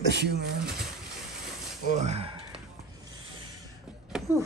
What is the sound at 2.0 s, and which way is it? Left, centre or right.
Speech, right.